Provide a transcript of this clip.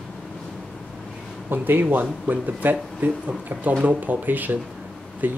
On day 1, when the vet did an abdominal palpation, the